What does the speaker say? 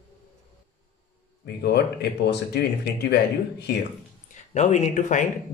We got a positive infinity value here. Now we need to find